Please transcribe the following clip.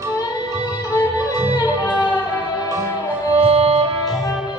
(no speech)